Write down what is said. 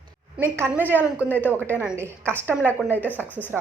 నేను కన్వే చేయాలనుకుంది అయితే ఒకటేనండి, కష్టం లేకుండా అయితే సక్సెస్ రాదు.